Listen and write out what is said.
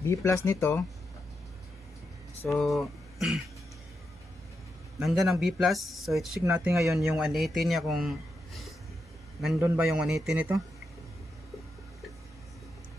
B plus nito. So nandyan ang B plus. So i-check natin ngayon yung 180 niya kung nandun ba yung 180 nito.